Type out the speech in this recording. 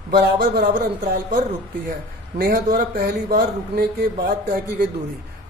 बराबर बराबर अंतराल पर रुकती है। नेहा द्वारा पहली बार रुकने के बाद तय की गई दूरी।